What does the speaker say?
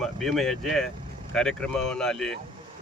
ಭೀಮ ಹೆಜ್ಜೆ ಕಾರ್ಯಕ್ರಮವನ್ನು ಅಲ್ಲಿ.